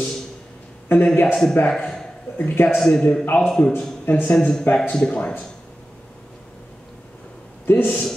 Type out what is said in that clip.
And then gets the output and sends it back to the client. This